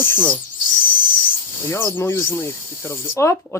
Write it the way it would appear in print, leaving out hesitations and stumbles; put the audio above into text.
Точно. Я одною з них і це роблю. Оп!